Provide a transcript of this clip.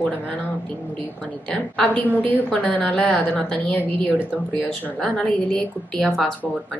போட வேணாம் அப்படின்னு முடிவு பண்ணிட்டேன். அப்படி முடிவு பண்ணதுனால அதை நான் தனியாக வீடியோ எடுத்தும் பிரயோஜனம் இல்லை. அதனால் இதுலேயே குட்டியாக ஃபாஸ்ட் ஃபார்வர்ட் பண்ணி.